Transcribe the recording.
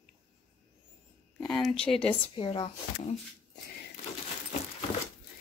And she disappeared off me.